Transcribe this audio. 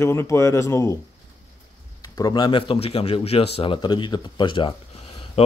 On mi pojede znovu. Problém je v tom, říkám, že už je zase, hele, tady vidíte podpaždák. Jo,